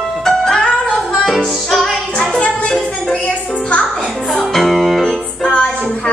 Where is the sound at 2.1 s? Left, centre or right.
Centre.